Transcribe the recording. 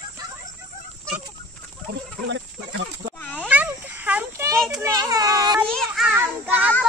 हम खेत में हैं। ये आम का।